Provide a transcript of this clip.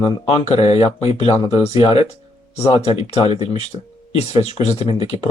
Ankara'ya yapmayı planladığı ziyaret zaten iptal edilmişti. İsveç gözetimindeki